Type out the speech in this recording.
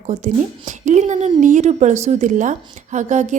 ಮಾಡ್ಕೋತೀನಿ. ಇಲ್ಲಿ ನಾನು ನೀರು ಬಳಸುವುದಿಲ್ಲ, ಹಾಗಾಗಿ.